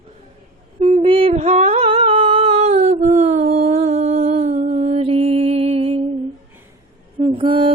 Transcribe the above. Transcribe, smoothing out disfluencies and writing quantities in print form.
বিভাবরী।